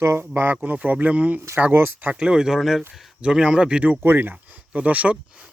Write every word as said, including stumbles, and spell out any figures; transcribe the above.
বা কোনো প্রবলেম কাগজ থাকলে ওই ধরনের জমি আমরা ভিডিও করি না। তো দর্শক।